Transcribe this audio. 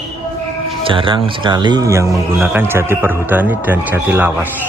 Jarang sekali yang menggunakan jati perhutani dan jati lawas.